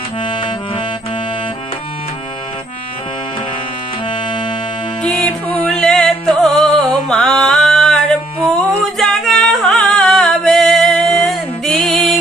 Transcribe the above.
কি ফুলে তোমার পূজা হবে?